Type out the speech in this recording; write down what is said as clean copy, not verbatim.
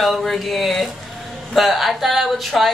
Over again. But I thought I would try